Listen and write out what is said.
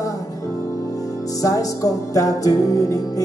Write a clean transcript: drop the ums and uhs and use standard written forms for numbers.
Saisko tää tyyni?